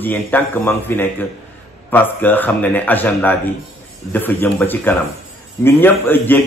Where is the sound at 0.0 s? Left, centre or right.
Centre.